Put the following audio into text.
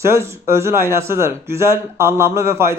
Söz özün aynasıdır. Güzel, anlamlı ve faydalı.